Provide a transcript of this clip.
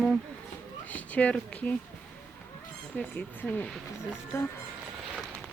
Ścierki. W jakiej cenie taki zestaw?